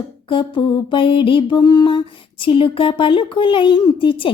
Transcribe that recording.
చొక్కపు పైడి బొమ్మ చిలుక పలుకుల ఇంతి.